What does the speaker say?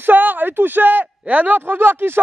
Sort et touché. Et un autre joueur qui sort.